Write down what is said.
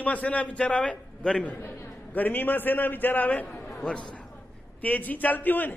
શેના વિચાર આવે? ગરમી. ગરમીમાં શેના વિચાર આવે? વરસાદ. તેજી ચાલતી હોય ને.